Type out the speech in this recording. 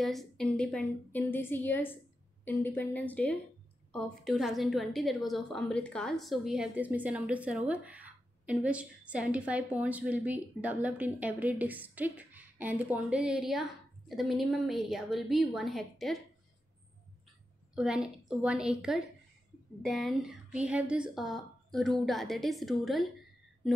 In this year's Independence Day of 2020, that was of Amrit Kal. So we have this Mission Amrit Sarovar, in which 75 ponds will be developed in every district, and the pondage area, the minimum area will be 1 hectare, 1 acre. Then we have this RUDA, that is Rural